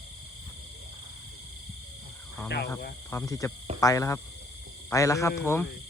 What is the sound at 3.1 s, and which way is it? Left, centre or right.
Cricket, centre.